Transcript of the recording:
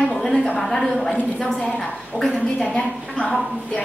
Mỗi lần các bạn ra đường các bạn nhìn thấy dòng xe là ok, thằng kia chạy nhanh, chắc nó học tiếng.